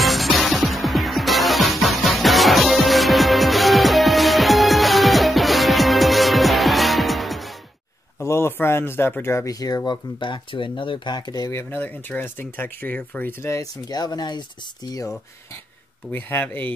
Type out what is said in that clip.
Alola friends, Dapper Drabby here. Welcome back to another pack a day. We have another interesting texture here for you today. Some galvanized steel. But we have a